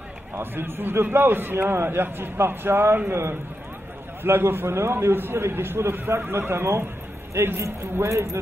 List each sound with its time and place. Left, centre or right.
0.4 s a man's voice: right